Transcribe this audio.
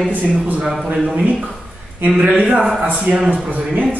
Siendo juzgada por el dominico. En realidad, así eran los procedimientos.